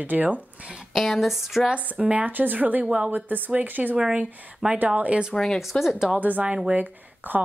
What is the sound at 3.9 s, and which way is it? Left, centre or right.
Speech, centre.